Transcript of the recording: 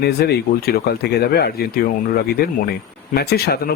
এই গোল চিরকাল থেকে যাবে আর্জেন্টিনা অনুরাগীদের মনে। ম্যাচের 97।